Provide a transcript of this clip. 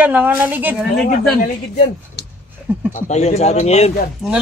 Nanganaligid. Naligid dyan. Naligid dyan. Patayan sa atin ngayon.